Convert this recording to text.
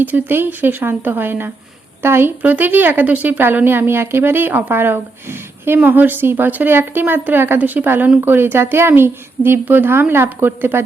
কিছুতেই সে শান্ত হয় না। তাই প্রতিটি একাদশী পালনে আমি একেবারেই অপারগ। হে মহর্ষি, বছরে একটি মাত্র একাদশী পালন করে যাতে আমি দিব্যধাম লাভ করতে পারি।